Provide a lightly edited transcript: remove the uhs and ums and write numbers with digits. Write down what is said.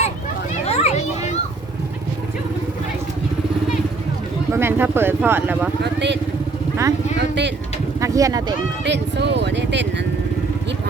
บ่แม่นเขาเปิดพอดแล้วบ่ เขาเต้น ฮะ เขาเต้น นักเรียนน่ะเต้น เต้นโซ่ได้เต้นอันฮิปฮ